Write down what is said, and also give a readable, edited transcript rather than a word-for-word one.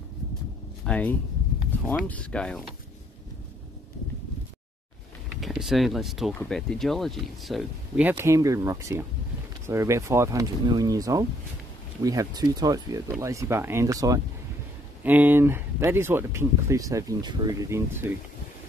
A time scale. Okay, so let's talk about the geology. So we have Cambrian rocks here. So they're about 500 million years old. We have two types. We have the Lazy Bar andesite, and that is what the Pink Cliffs have intruded into.